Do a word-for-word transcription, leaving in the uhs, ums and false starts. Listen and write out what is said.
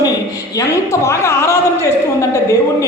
ఎంత బాగా ఆరాధన చేస్తూ ఉందంటే దేవుణ్ణి.